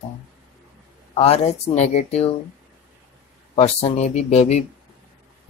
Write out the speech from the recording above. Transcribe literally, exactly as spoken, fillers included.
हैं। R H negative person यदि baby.